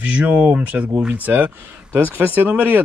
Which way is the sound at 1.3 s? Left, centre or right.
Right.